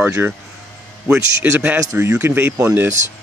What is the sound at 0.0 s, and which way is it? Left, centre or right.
A man's voice, right.